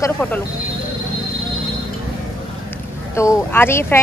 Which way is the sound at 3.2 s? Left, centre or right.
Centre.